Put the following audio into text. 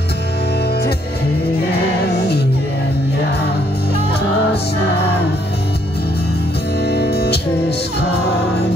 Ty wiesz, wiem ja, to znak. Czy skończy?